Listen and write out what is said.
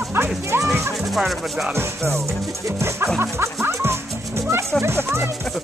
She thinks she's part of Madonna's show.